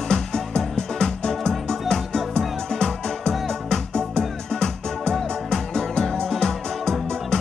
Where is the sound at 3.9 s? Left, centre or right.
Centre.